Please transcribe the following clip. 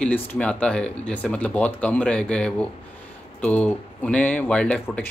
की लिस्ट में आता है, जैसे मतलब बहुत कम रह गए हैं वो, तो उन्हें wild life protection.